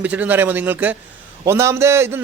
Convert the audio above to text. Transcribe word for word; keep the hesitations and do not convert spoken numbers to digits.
ആരംഭിച്ചിട്ടെന്ന് അറിയാമോ നിങ്ങൾക്ക്? ഒന്നാമത് ഇത്.